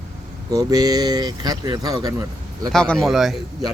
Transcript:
โกเบแคทเท่ากันหมดแล้วก็ เท่ากันหมดเลย ยัน